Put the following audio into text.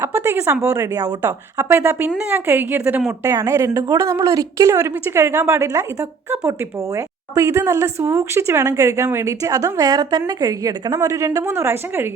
അപ്പോഴത്തേക്ക് സംഭവം റെഡി ആവും കേട്ടോ. അപ്പോൾ ഇതാ പിന്നെ ഞാൻ കഴുകിയെടുത്തിട്ട് മുട്ടയാണ്. രണ്ടും കൂടെ നമ്മൾ ഒരിക്കലും ഒരുമിച്ച് കഴുകാൻ പാടില്ല, ഇതൊക്കെ പൊട്ടിപ്പോവേ. അപ്പോൾ ഇത് നല്ല സൂക്ഷിച്ച് വേണം കഴുകാൻ വേണ്ടിയിട്ട്. അതും വേറെ തന്നെ കഴുകിയെടുക്കണം. ഒരു 2-3 പ്രാവശ്യം കഴുകി.